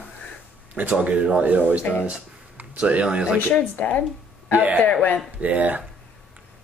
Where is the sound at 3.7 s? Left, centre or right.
Left.